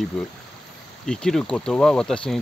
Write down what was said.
生きることは私に。